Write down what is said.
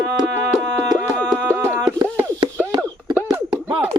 বাহ।